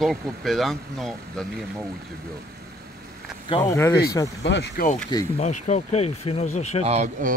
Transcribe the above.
Toliko pedantno da nije moguće bilo. Kao kej, baš kao kej. Baš kao kej, fino za šetnju. A